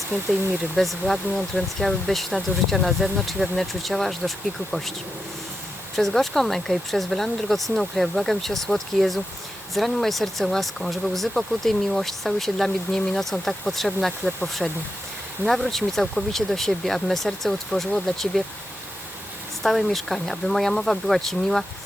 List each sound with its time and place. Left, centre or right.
0.1 s speech: centre
0.8 s speech: centre
6.0 s speech: centre
19.6 s speech: centre